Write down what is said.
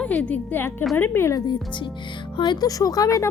এদিক দিয়ে একেবারে মেলে দিচ্ছি। হয়তো শোকাবে না।